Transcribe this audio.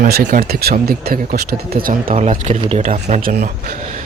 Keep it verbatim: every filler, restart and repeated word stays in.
মানসিক, আর্থিক সব দিক থেকে কষ্ট দিতে চান, তাহলে আজকের ভিডিওটা আপনার জন্য।